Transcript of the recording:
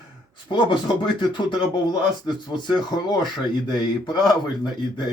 Спроба зробити тут рабовласництво — це хороша ідея і правильна ідея.